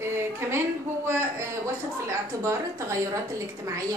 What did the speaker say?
كمان هو واخد في الاعتبار التغيرات الاجتماعية.